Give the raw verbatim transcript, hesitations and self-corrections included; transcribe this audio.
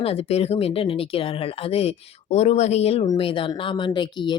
அது பெருகும் என்று நினைக்கிறார்கள். அது ஒரு வகையில் உண்மைதான். நாம் அன்றைக்கு.